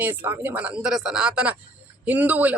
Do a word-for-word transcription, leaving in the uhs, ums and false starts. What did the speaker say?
స్వామిని మనందరూ సనాతన హిందువుల.